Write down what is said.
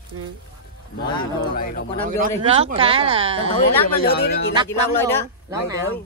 Ừ. Mới vô đây không. Con năm vô đi. Rớt cái là thôi lát nó nữa tí chị lon lên đó. Lon nào?